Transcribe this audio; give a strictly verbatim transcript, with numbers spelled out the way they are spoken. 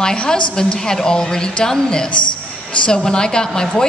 My husband had already done this. So when I got my voice